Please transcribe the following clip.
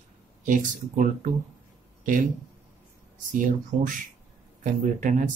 X equal to L, shear force can be written as.